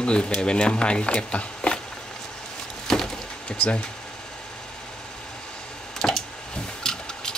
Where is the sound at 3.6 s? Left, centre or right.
Left.